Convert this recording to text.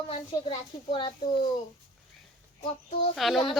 মানুষের রাখি পরাতো, কত আনন্দ।